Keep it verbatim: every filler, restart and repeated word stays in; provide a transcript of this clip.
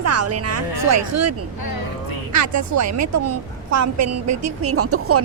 สาวเลยนะ สวยขึ้น อาจจะสวยไม่ตรงความเป็น beauty queen ของทุกคน